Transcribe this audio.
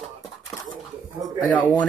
I got one.